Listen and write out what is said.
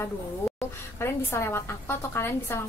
dulu. Kalian bisa lewat aku atau kalian bisa langsung.